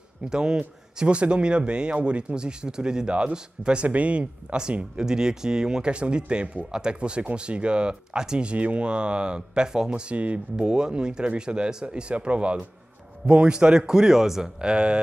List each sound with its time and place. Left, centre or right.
0.3 s speech: centre
10.5 s speech: centre
13.8 s a man's voice: centre